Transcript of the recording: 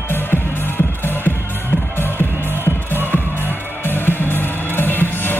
(no speech)